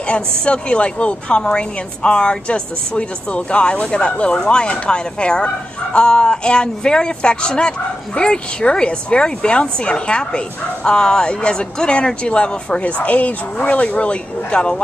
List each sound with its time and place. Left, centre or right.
0.1 s speech: left